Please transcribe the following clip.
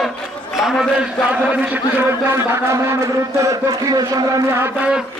বাংলাদেশ জাতীয়তাবাদী স্বেচ্ছাসেবক দল ঢাকা মহানগর উত্তরের দক্ষিণের সংগ্রামী আহ্বায়ক।